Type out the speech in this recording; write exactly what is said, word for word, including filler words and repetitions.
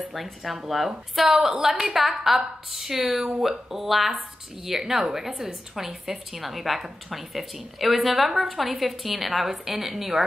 Linked down below. So let me back up to last year. No, I guess it was twenty fifteen. Let me back up to twenty fifteen. It was November of twenty fifteen and I was in New York.